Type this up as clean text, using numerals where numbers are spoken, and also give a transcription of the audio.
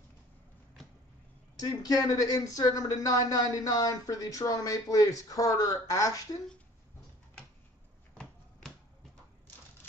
Team Canada insert number to 999 for the Toronto Maple Leafs, Carter Ashton.